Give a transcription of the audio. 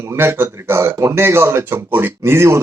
முன்னேற்றத்திற்காக 1.25 லட்சம் கோடி நிதி.